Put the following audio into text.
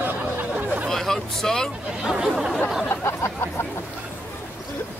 I hope so.